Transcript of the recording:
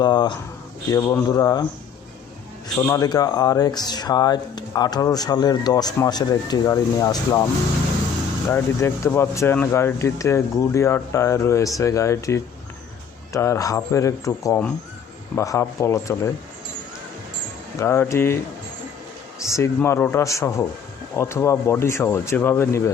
প্রিয় বন্ধুরা, সোনালিকা RX 60 18 সালের 10 মাসের একটি গাড়ি নিয়ে আসলাম। গাড়িটি দেখতে পাচ্ছেন, গাড়িটিতে গুডইয়ার টায়ার রয়েছে। গাড়িটির টায়ার হাফের একটু কম বা হাফ বলা চলে। গাড়িটি সিগমা রোটার সহ অথবা বডি সহ যেভাবে নেবেন।